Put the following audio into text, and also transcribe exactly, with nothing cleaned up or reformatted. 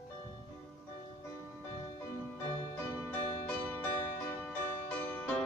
(no speech)